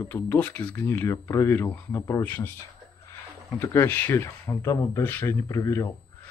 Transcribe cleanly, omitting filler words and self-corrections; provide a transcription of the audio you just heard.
Тут доски сгнили, я проверил на прочность. Вот такая щель. Вон там вот дальше я не проверял.